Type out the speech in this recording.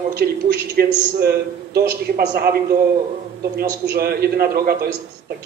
Chcieli puścić, więc doszli chyba z Zahavim do wniosku, że jedyna droga to jest taki